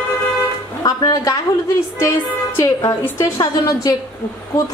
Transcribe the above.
আপনারা গায়ে হলুদের স্টেজ সাজানোর যে কোথায়।